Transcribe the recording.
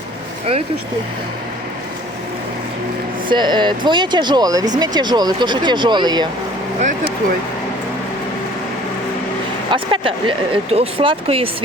А это что? Це твоє тяжоле, візьми тяжоле, то, що тяжоле є. А это твой. Aspetta, то сладкої.